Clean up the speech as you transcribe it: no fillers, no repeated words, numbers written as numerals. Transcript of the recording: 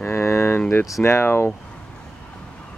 And it's now